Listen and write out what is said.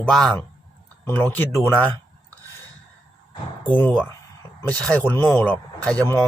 บ้าง มึงลองคิดดูนะ กูอะไม่ใช่คนโง่หรอก ใครจะมอง